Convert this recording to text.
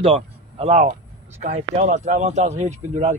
Ó. Olha lá, ó. Os carretel lá atrás, lá tá as redes penduradas.